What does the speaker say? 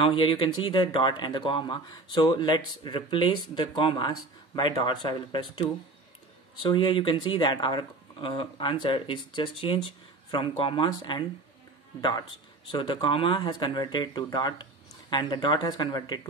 Now here you can see the dot and the comma. So let's replace the commas by dots. So I will press 2. So here you can see that our answer is just changed from commas and dots. So the comma has converted to dot and the dot has converted to